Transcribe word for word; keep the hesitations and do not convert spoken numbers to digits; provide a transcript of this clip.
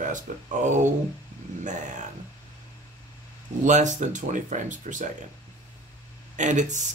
Fast, but oh man, less than twenty frames per second. And it's